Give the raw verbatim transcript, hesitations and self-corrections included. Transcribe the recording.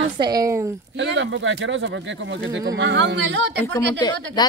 No sé. Eso tampoco es asqueroso porque es como que te comas Ajá, un elote, porque es como que elote.